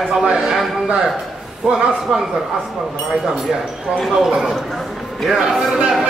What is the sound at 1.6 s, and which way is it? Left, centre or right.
Speech, centre.